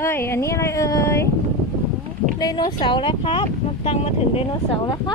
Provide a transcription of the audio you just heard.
ย อันนี้อะไรเอ่ย ไดโนเสาร์แล้วครับ นับตังมาถึงไดโนเสาร์แล้วครับ